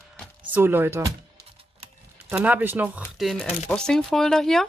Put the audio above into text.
So, Leute. Dann habe ich noch den Embossing-Folder hier.